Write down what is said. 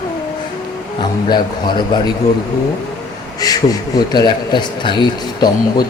আমরা ঘর বাড়ি গড়ব, সভ্যতার একটা স্থায়ী স্তম্ভ।